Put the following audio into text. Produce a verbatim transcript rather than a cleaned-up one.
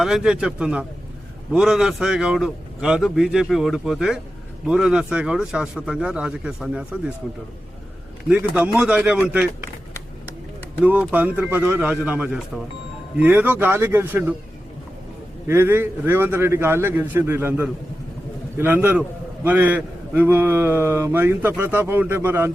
Challenge చేసి చెప్తున్నా, బూర నర్సయ్య గౌడ్ కాదు, బీజేపీ ఓడిపోతే బూర నర్సయ్య గౌడ్ శాశ్వతంగా రాజకీయ సన్యాసం తీసుకుంటాడు. నీకు దమ్ము ధైర్యం ఉంటే నువ్వు మంత్రి పదవి రాజీనామా చేస్తావా? ఏదో గాలి గెలిచిండు, ఏది రేవంత్ రెడ్డి గాలిలో గెలిచిండ్రు వీళ్ళందరూ వీళ్ళందరూ మరి మరి ఇంత ప్రతాపం ఉంటే మరి.